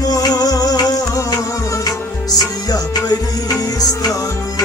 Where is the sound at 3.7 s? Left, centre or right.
Left.